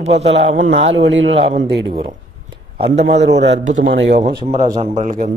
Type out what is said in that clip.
பார்த்த லாபம் 4 வழியில் லாபம் தேடி வரும். அந்த மாதிரி ஒரு அற்புதமான யோகம் சிம்மராசி அன்பர்களுக்கு.